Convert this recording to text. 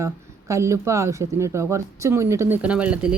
കല്ലുപ്പ് ആവശ്യത്തിന് കേട്ടോ. കുറച്ച് മുന്നിട്ട് നിൽക്കണം വെള്ളത്തിൽ.